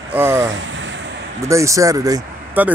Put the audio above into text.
Today's Saturday. Thought they